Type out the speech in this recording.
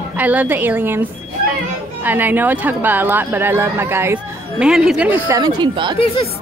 I love the aliens. And I know I talk about it a lot, but I love my guys. Man, he's gonna be 17 bucks.